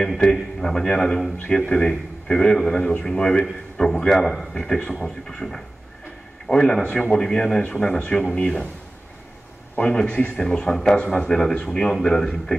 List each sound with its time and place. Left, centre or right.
0.2 s a man's voice: centre
4.6 s speech: centre
9.8 s speech: centre